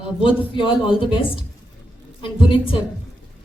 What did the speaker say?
Both of you all, all the best. And Puneeth sir.